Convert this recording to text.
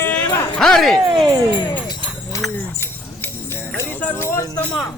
Hari. Hari Sarvottama.